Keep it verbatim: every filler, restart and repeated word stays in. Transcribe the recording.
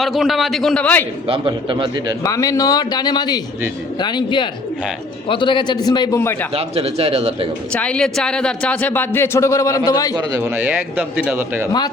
আর কোনটা মাদি কোনটা ভাই? বাম পাশেরটা মাদি, ডান। বামে নর, ডানে মাদি। জি জি। Running pair. হ্যাঁ। কত টাকা চাইতেছেন ভাই বোম্বাইটা? দাম চাইলে চার হাজার টাকা ভাই। চাইলে চার হাজার, চা আছে বাদ দিয়ে ছোট করে বলেন তো ভাই। করা যাবে না, একদম তিন হাজার টাকা। মাত্র।